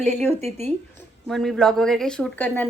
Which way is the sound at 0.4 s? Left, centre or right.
Right.